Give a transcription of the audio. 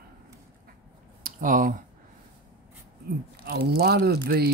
A lot of the